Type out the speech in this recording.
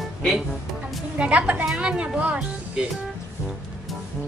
Oke? Yang penting udah dapat layangannya, Bos. Oke.